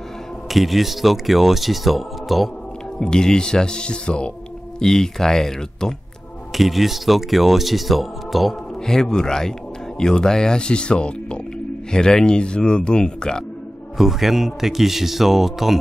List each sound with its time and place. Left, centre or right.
0.5 s speech: centre
3.0 s speech: centre
6.5 s speech: centre
8.8 s speech: centre
13.9 s speech: centre